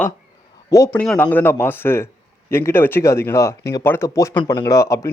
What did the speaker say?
ஓப்பனிங்காக நாங்கள் தானே மாசு, என்கிட்ட வச்சுக்காதீங்களா, நீங்கள் படத்தை போஸ்ட்போன் பண்ணுங்கடா அப்படின்னு.